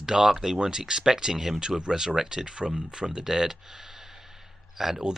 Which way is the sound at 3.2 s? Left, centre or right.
Centre.